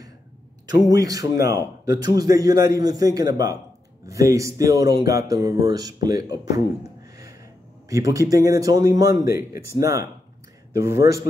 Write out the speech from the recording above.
2 weeks from now, the Tuesday you're not even thinking about, they still don't got the reverse split approved. People keep thinking it's only Monday. It's not. The reverse split.